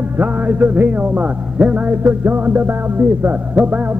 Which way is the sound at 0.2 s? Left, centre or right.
Right.